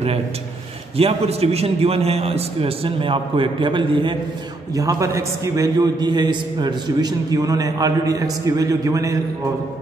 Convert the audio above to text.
Rate. ये आपको distribution given है। इस क्वेश्चन में आपको एक टेबल दी है, यहाँ पर x की वैल्यू दी है इस डिस्ट्रीब्यूशन की, उन्होंने ऑलरेडी x की वैल्यू गिवन है और।